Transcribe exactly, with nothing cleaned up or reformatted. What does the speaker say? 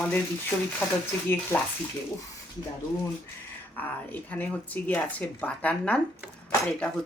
আমাদের বিশ্ববিখ্যাত হচ্ছে গিয়ে ক্লাসিকে, উফ কি দারুণ। আর এখানে হচ্ছে গিয়ে আছে বাটার নান, আর এটা হচ্ছে।